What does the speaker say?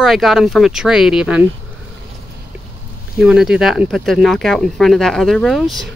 I got them from a trade even. You want to do that and put the knockout in front of that other rose?